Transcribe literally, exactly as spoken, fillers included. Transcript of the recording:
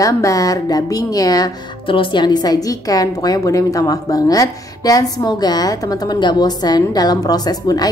Gambar, dubbingnya, terus yang disajikan. Pokoknya Bunda minta maaf banget. Dan semoga teman-teman gak bosen dalam proses Bun.